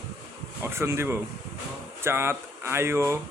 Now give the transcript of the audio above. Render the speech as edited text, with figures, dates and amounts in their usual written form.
Option দিব। চাঁদ, আইও।